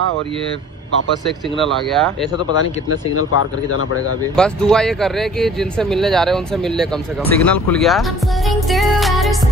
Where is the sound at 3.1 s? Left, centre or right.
Left.